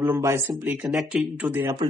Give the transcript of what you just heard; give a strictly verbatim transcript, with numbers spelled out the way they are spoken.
By simply connecting to the Apple.